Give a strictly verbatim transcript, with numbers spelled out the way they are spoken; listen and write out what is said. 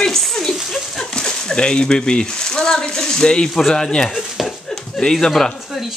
Dej, Bibi. Ona vydrží. Dej pořádně. Dej zabrat.